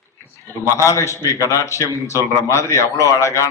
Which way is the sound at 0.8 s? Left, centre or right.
Left.